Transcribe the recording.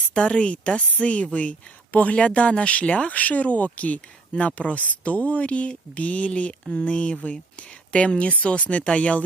Старий та сивий, погляда на шлях широкий, на просторі білі ниви. Темні сосни та ялини.